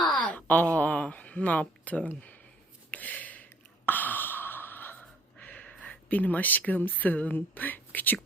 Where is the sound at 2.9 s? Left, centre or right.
Left.